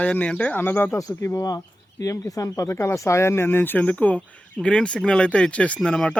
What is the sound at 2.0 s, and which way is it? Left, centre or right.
Speech, left.